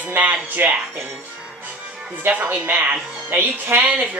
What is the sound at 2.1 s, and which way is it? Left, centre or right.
A child's voice, right.